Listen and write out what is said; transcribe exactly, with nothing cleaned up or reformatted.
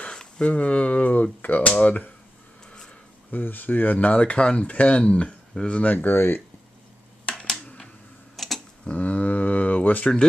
Oh, God. Let's see, a Nauticon pen. Isn't that great? Uh, Western Digital.